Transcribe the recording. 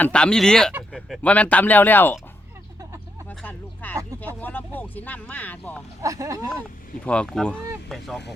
อันตำอีหลี ว่าแม่นตำแล้วแล้ว ว่าสั่นลูกค้าอยู่แถวหัวลำโพงสินำมาบ่ อีพ่อกู แต่ซอง